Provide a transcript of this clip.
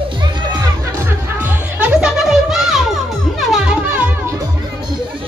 Ano sa kanila? Nawaan na.